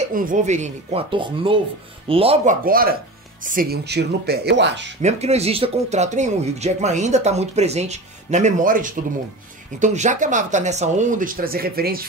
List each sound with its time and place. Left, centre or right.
0.0 s speech: right
5.0 s speech: right